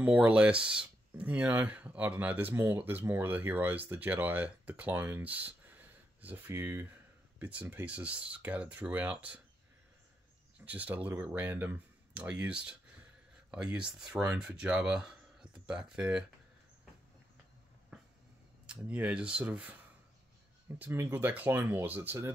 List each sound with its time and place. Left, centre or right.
0.0 s speech: centre; by 6.9 s right
7.3 s speech: right
10.6 s speech: centre
18.7 s speech: centre
20.8 s speech: right